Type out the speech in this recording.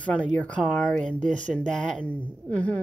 Front of your car and this and that and.